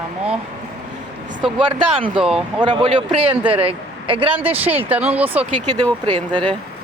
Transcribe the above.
Sto guardando, ora voglio prendere. È grande scelta, non lo so che devo prendere.